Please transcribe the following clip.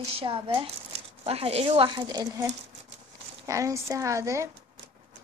يتشابه، واحد إله واحد إلها. يعني هسه هذا.